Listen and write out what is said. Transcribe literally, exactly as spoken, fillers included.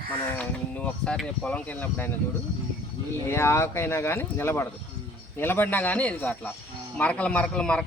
మనం నువ్వు ఒకసారి రేపు పొలంకి వెళ్ళినప్పుడైనా చూడు, ఏ ఆకైనా కానీ నిలబడదు. నిలబడినా కానీ ఇది అట్లా మరకలు మరకలు మరకలు.